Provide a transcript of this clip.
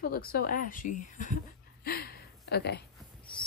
It looks so ashy. Okay.